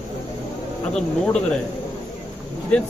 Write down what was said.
ಅದನ್ನು ನೋಡಿದ್ರೆ ಇದೇನು.